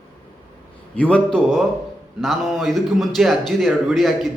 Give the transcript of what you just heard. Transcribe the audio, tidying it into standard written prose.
ಇವತ್ತು ನಾನು ಇದಕ್ಕೆ ಮುಂಚೆ ಅಜ್ಜಿದ ಎರಡು ವಿಡಿಯೋ ಹಾಕಿದ್ದೆ.